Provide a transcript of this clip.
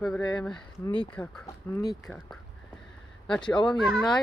Vreme, nikako, nikako. Znači, ovo mi je.